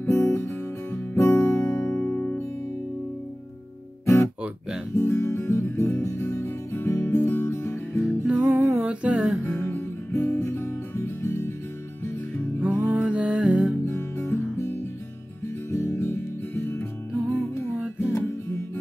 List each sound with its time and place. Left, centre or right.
0.0 s music: left
4.0 s guitar: left
4.9 s music: left
8.3 s music: right
8.8 s humming: centre
9.4 s music: left
10.1 s guitar: left
12.6 s music: right
13.8 s guitar: left
15.4 s music: left
17.7 s music: centre